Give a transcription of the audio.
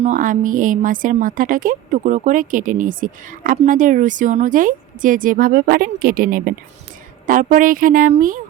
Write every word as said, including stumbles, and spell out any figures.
আমি এই মাছের মাথাটাকে টুকরো করে কেটে নিয়েছি। আপনাদের রুচি অনুযায়ী যে যেভাবে পারেন কেটে নেবেন। তারপরে এখানে আমি